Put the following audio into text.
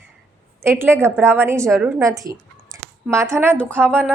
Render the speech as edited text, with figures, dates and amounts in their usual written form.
એટલે ગભરાવાની જરૂર નથી. માથાના દુખાવાના.